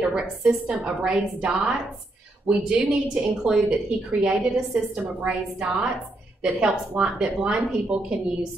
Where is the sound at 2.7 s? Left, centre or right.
Right.